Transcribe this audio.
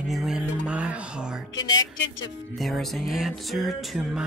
Knew in my heart Connected to. there is an answer to my.